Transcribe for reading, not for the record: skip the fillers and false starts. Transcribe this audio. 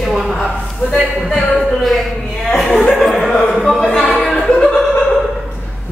Mohon maaf. Butai urus dulu yang ini ya. Fokus ini dulu.